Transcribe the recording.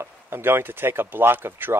I'm going to take a block of dry